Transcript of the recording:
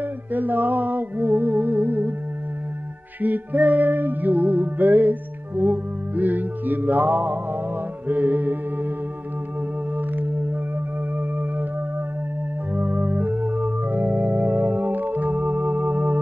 Laud și te iubesc cu închinare.